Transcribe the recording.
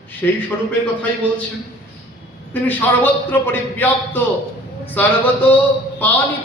সেই স্বরূপের কথাই বলছেন। তিনি সর্বত্র পরিব্যাপ্ত, সর্বত পানি।